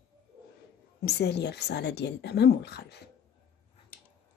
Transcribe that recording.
مساليه الفصاله ديال الامام والخلف.